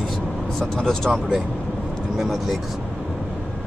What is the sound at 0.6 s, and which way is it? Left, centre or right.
Speech, centre.